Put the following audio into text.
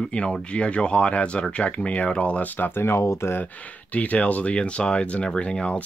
you know, G.I. Joe hotheads that are checking me out, all that stuff. They know the details of the insides and everything else.